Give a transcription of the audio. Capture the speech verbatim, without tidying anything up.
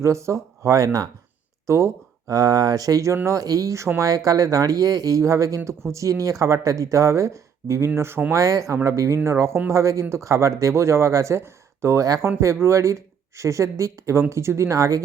ক্ষতিগ্রস্ত হয় না। তো সেই জন্য এই সময়কালে দাঁড়িয়ে এইভাবে কিন্তু খুঁচিয়ে নিয়ে খাবারটা দিতে হবে। বিভিন্ন সময়ে আমরা বিভিন্ন রকমভাবে কিন্তু খাবার দেবো জবা গাছে। তো এখন ফেব্রুয়ারির শেষের দিক এবং কিছুদিন আগে।